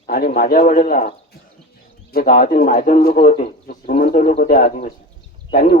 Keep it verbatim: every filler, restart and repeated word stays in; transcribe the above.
आणि माझ्या वेळेला जे गावातील मायदन लोक होते, जे श्रीमंत लोक होते आदिवासी, त्यांनी.